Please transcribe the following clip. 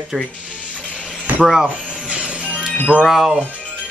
Victory. Bro. Bro.